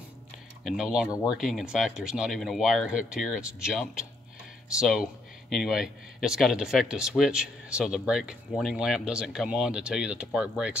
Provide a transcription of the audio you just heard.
and no longer working. In fact, there's not even a wire hooked here. It's jumped. So anyway, it's got a defective switch, so the brake warning lamp doesn't come on to tell you that the park brake's